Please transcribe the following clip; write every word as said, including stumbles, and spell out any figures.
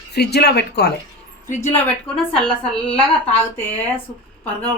ఫ్రిడ్జ్లో పెట్టుకోవాలి. ఫ్రిడ్జ్లో పెట్టుకుని చల్ల చల్లగా తాగితే సూపర్గా.